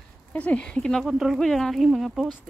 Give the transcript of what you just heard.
Kasi kinokontrol ko yung aking mga post.